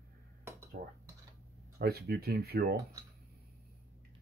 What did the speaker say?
So isobutene fuel.